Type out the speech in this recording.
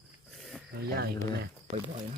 ไม่ยากอยู่เลย บ่อยๆนะ